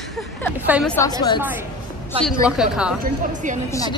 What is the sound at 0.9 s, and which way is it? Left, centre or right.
Speech, centre.